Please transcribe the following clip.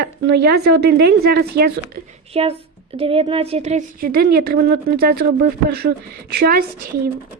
Но я за один день зараз, зараз 19:31, я 3 минути назад зробив першу часть, і